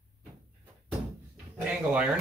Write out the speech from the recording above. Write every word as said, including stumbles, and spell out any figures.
angle iron.